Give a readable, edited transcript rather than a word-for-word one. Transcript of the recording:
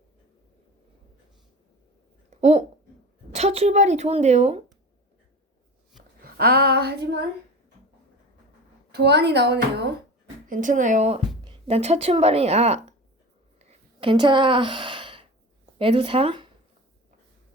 오! 첫 출발이 좋은데요? 아, 하지만 도안이 나오네요. 괜찮아요. 일단 첫 출발이, 아, 괜찮아. 메두사?